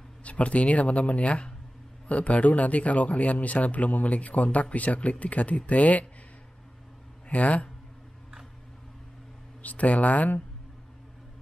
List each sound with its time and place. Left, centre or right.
0.2 s speech: left
7.2 s speech: left
9.6 s speech: left